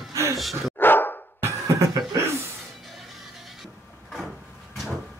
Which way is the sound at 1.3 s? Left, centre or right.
Right.